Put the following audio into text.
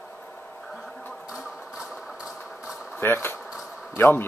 Thick. Yum.